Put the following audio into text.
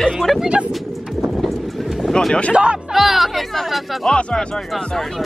What if we just go in the ocean? Stop! Stop. Oh, okay, stop, stop, stop. Oh, sorry, sorry, guys, sorry, sorry.